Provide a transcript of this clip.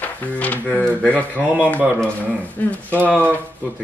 근데 내가 경험한 바로는 수학도.